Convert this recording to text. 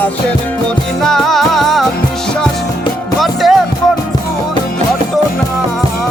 বিশ্বাসের করি না বিশ্বাস, ঘটে কোন দুর্ঘটনা।